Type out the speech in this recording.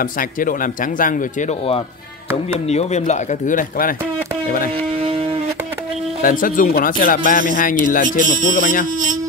Làm sạch, chế độ làm trắng răng, rồi chế độ chống viêm níu, viêm lợi các thứ này các bác này. Đây bác này. Tần suất rung của nó sẽ là 32.000 lần trên một phút các bác nhá.